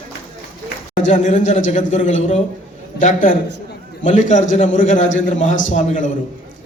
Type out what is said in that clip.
Raja Niranjana ಜಗದ್ಗುರುಗಳವರು, doctor Mallikarjuna Murugharajendra ಮಹಾಸ್ವಾಮಿಗಳವರು.